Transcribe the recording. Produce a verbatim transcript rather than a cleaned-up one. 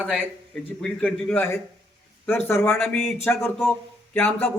आहेत, यांची पिढी कंटिन्यू आहेत. तर सर्वांना मी इच्छा करतो की आमचा.